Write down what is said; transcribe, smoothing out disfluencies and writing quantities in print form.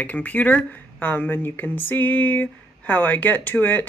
Computer, and you can see how I get to it.